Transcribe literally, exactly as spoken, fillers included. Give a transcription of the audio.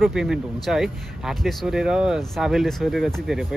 Payment हुन्छ है। हातले सोरेर, साबेलले सोरेर चाहिँ धेरै।